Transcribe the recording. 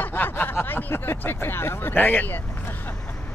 I need to go check it out. I want to see it.